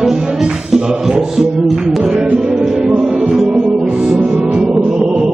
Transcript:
Na Kosovu lepa Kosovo.